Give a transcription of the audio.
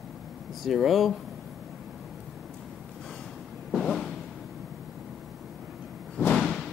0.